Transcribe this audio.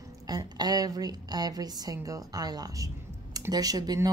And every single eyelash. There should be no